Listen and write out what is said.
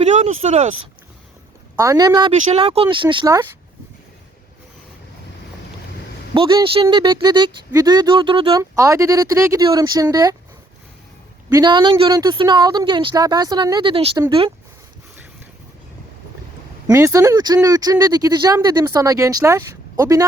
Biliyor musunuz? Annemler bir şeyler konuşmuşlar. Bugün şimdi bekledik. Videoyu durdurdum. Aile Elektriğe gidiyorum şimdi. Binanın görüntüsünü aldım gençler. Ben sana ne demiştim dün? Nisan'ın 3'ünde 3'ünde de gideceğim dedim sana gençler. O bina.